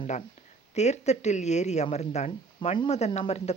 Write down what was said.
தேர்தட்டில் ஏறி அமர்ந்தான். மன்மதன் அமர்ந்த.